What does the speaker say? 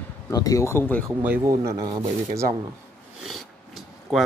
Nó thiếu 0,0 mấy vôn là nó bởi vì cái dòng nó qua.